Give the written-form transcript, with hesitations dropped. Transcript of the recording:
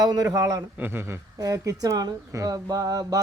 ഒരു ഹാളാണ്, കിച്ചണാണ്.